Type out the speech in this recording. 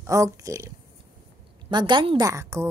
Okay. Maganda ako.